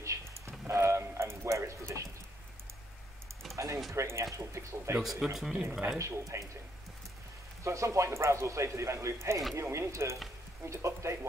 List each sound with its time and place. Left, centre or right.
0.0 s a sound: right
3.5 s a sound: right
3.9 s speech: right
5.2 s speech: centre
5.9 s speech: right
7.6 s speech: right